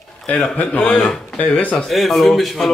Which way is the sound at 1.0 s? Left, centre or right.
Centre.